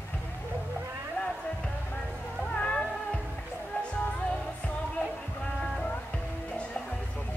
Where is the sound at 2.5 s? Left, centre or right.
Centre.